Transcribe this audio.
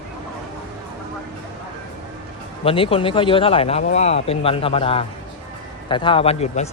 วันนี้คนไม่ค่อยเยอะเท่าไหร่นะ เพราะว่าเป็นวันธรรมดา แต่ถ้าวันหยุดวัน